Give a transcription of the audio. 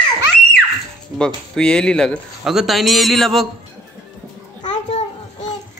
बघ तू येलीला ग. अगं ताईने येलीला बघ. अजून एक.